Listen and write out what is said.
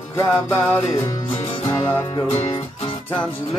Cry about it, it's just how life goes. Sometimes you